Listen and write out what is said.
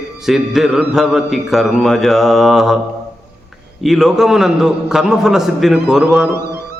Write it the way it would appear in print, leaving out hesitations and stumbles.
సిద్ధిర్భవతి కర్మజాః. ఈ లోకమునందు కర్మఫల సిద్ధిని కోరువారు.